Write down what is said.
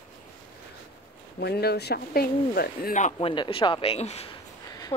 Window shopping, but not window shopping.